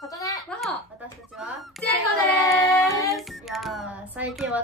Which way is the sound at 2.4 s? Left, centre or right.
Centre.